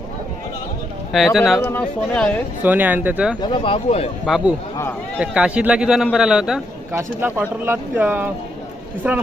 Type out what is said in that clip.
हा, याचं नाव? बैलाचं नाव सोने आहे. सोन्या आणि त्याचं? त्याचा बाबू आहे. बाबू. हा. त्या काशीदला किती नंबर आला होता? काशीतला क्वार्टरला तिसरा.